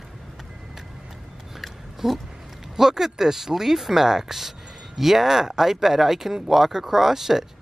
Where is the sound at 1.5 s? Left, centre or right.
Centre.